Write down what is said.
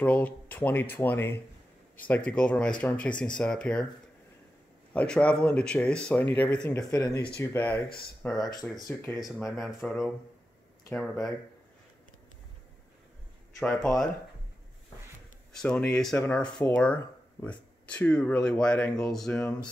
April 2020. Just like to go over my storm chasing setup here. I travel into chase, so I need everything to fit in these two bags, or actually the suitcase and my Manfrotto camera bag. Tripod, Sony a7R IV with two really wide angle zooms.